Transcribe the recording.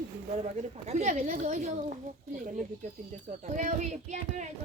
বড় বাগের ফাঁকা। খুলে ফেলে ওই যে খুলে। ওখানে দুটো তিনটে ছটা। ওই।